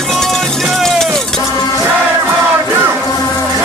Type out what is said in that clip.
On you! Shame on you!